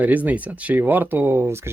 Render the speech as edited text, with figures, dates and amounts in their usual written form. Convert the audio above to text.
Різниця. Чи варто, скажімо,